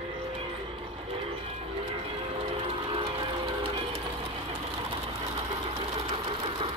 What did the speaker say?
(no speech)